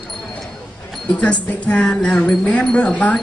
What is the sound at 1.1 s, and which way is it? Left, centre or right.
A woman's voice, left.